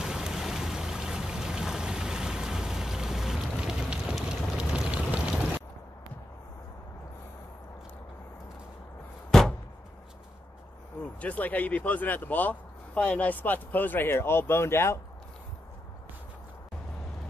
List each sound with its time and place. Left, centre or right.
0.0 s a sound: centre
4.1 s vehicle: centre
11.1 s speech: centre